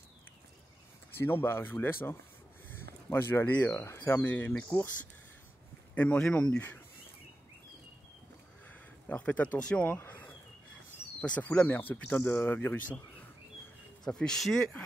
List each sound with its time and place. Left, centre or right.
1.1 s speech: left
4.2 s speech: centre
5.9 s speech: centre
8.6 s speech: centre
9.9 s a sound: left
11.1 s speech: centre
14.0 s speech: centre